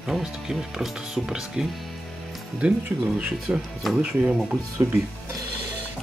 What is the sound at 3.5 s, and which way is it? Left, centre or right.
Speech, right.